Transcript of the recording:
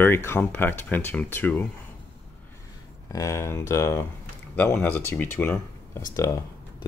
Very compact Pentium 2, and that one has a TV tuner. That's the